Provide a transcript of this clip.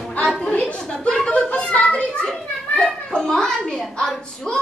Отлично, только вы посмотрите, к маме Артем.